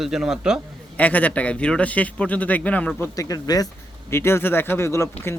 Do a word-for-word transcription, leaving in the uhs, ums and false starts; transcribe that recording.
জন্য মাত্র এক হাজার টাকায়। ভিডিওটা শেষ পর্যন্ত দেখবেন, আমরা প্রত্যেকটা ড্রেস ডিটেলসে দেখাবো। এগুলো কিন্তু।